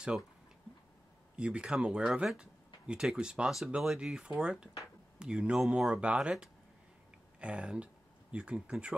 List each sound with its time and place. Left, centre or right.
1.3 s speech: centre
7.3 s speech: centre